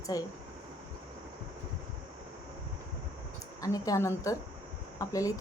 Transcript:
आहे. आणि त्यानंतर आपल्याला इथे.